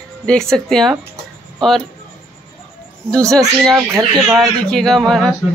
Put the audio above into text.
देख सकते हैं आप। और दूसरा सीन आप घर के बाहर देखिएगा हमारा।